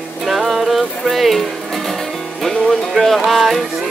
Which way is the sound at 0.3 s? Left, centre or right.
Centre.